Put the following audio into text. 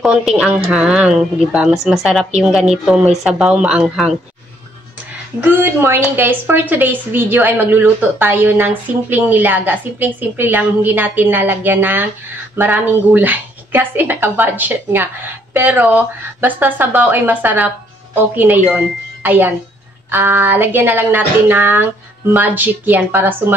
Konting anghang, di ba? Mas masarap yung ganito, may sabaw, maanghang. Good morning, guys! For today's video ay magluluto tayo ng simpleng nilaga. Simpleng-simple lang, hindi natin nalagyan ng maraming gulay kasi naka-budget nga. Pero basta sabaw ay masarap, okay na yon. Ayan. Lagyan na lang natin ng magic yan para